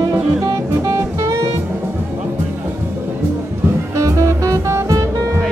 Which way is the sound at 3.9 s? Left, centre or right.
Right.